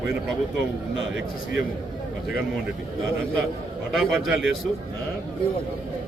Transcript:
పోయిన ప్రభుత్వం ఉన్న ఎక్స్ సీఎం జగన్మోహన్ రెడ్డి దానంతా పటాపంచాలు చేస్తూ.